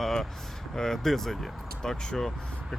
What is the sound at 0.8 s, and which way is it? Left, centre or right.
Speech, centre.